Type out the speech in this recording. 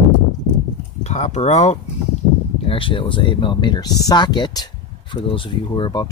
Pop her out. Actually, that was an 8mm socket for those of you who are about